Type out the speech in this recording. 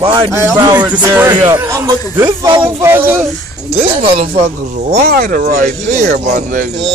I devoured Derry up. This motherfucker's a rider right there, my nigga.